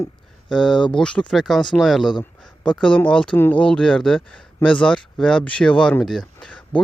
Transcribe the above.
Boşluk frekansını ayarladım. Bakalım altının olduğu yerde mezar veya bir şey var mı diye.